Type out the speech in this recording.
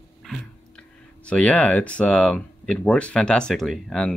So yeah, it works fantastically, and